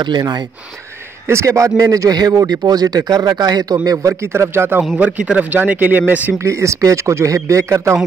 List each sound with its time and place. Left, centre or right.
0.0 s speech: right
1.2 s a man's voice: right
4.2 s speech: right
4.9 s a man's voice: right
6.3 s speech: right